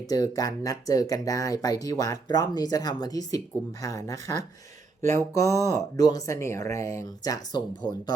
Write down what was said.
เจอกันนัดเจอกันได้ไปที่วัดรอบนี้จะทำวันที่ 10 กุมภานะคะ แล้วก็ดวงเสน่ห์แรงจะส่งผลต่อ